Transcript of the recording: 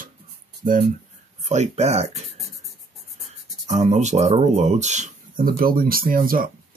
then fight back on those lateral loads, and the building stands up.